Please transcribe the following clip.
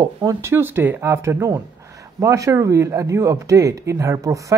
On Tuesday afternoon, Marsha revealed a new update in her